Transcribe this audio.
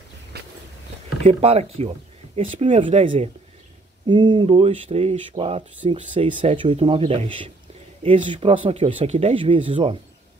Repara aqui, ó. Esses primeiros 10 é 1, 2, 3, 4, 5, 6, 7, 8, 9, 10. Esses próximos aqui, ó. Isso aqui 10 vezes, ó.